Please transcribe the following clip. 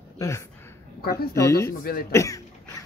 Jeste. U kakvim ste odnosima bili tada?